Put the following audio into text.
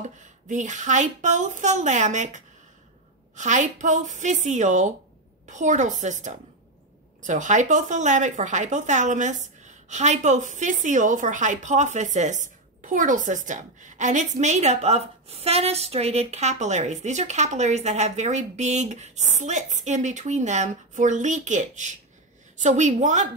The hypothalamic hypophyseal portal system. So hypothalamic for hypothalamus, hypophyseal for hypophysis, portal system. And it's made up of fenestrated capillaries. These are capillaries that have very big slits in between them for leakage. So we want